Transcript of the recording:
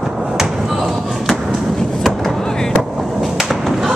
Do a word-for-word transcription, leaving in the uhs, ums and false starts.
Oh, so hard.